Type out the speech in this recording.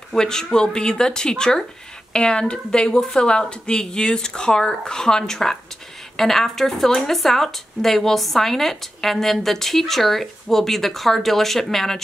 which will be the teacher, and they will fill out the used car contract. And after filling this out, they will sign it, and then the teacher will be the car dealership manager.